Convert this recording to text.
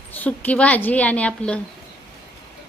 सुकी भाजी आणि आपलं.